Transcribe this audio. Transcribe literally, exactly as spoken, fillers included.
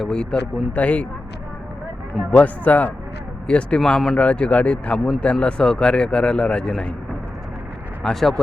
व इतर कोणताही बसचा एस टी महामंडळाची गाडी थांबून त्यांना सहकार्य करायला राजी नाही. अशा.